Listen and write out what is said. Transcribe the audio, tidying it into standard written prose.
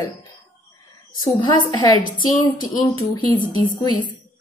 Subhash had changed into his disguise.